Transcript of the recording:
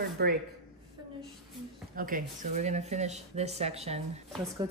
Break. Finish this. Okay, so we're gonna finish this section. Let's go.